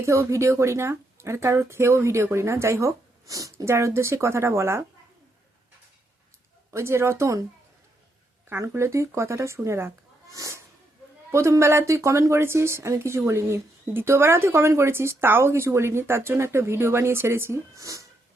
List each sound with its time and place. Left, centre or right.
0.0 s speech: right
6.7 s speech: right
8.4 s speech: right
17.7 s speech: right